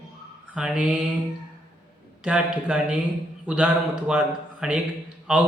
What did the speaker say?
आणि त्या ठिकाणी उदारमतवाद आणि एक.